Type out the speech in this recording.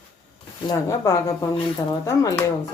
ఇలాగా బాగా పొంగిన తర్వాత మళ్ళీ ఒకసారి.